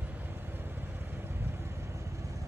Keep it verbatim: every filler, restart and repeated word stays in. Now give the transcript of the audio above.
(no speech)